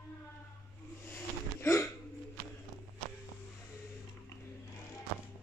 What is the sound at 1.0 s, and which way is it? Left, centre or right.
Wheeze, left.